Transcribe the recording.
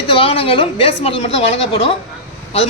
அனைத்து வாகனங்களும் base model மட்டும் தான் வழங்கப்படும். அது.